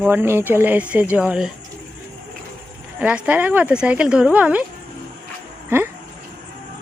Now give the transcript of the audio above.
বর নিয়ে চলে এসছে জল। রাস্তায় রাখবো তো সাইকেল ধরবো আমি? হ্যাঁ।